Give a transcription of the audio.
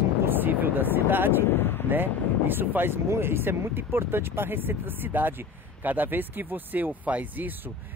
Possível da cidade, né? Isso é muito importante para a receita da cidade. Cada vez que você faz isso,